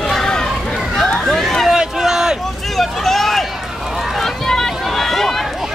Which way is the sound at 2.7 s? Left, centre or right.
Centre.